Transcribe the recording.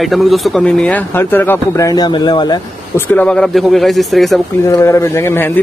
Item की दोस्तों कमी नहीं है, हर तरह का आपको ब्रांड यहाँ मिलने वाला है। उसके अलावा अगर आप देखोगे गाइस इस तरीके से आपको क्लीनर वगैरह मिल जाएंगे, मेहंदी।